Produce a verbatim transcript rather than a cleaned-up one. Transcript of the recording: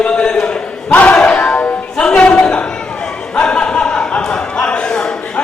मार समजा मार मार मार मार मार मार.